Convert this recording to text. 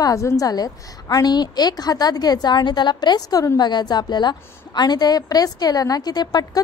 भाजून झालेत आणि एक हातात घ्यायचा आणि त्याला प्रेस करून बघायचं आपल्याला, आणि ते प्रेस केलं ना की ते पटकन.